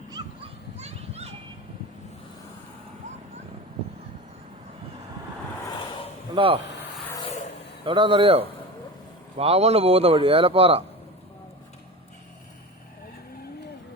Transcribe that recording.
കണ്ടോ, എവിടാന്നറിയോ? വാഗമണ്ണ് പോകുന്ന വഴി, ഏലപ്പാറ.